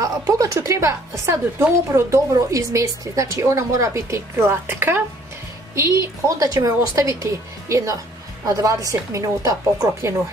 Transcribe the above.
Pogaču treba sad dobro, dobro izmesiti, znači ona mora biti glatka i onda ćemo je ostaviti jedno 20 minuta poklopljenu.